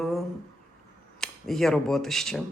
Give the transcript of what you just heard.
Є робота ще.